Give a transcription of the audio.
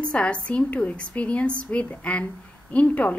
Are seem to experience with an intolerable.